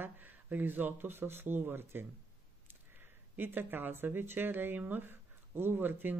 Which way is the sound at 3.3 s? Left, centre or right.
Right.